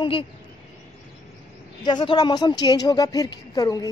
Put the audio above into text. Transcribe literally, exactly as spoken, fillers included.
जैसे थोड़ा मौसम चेंज होगा फिर करूँगी।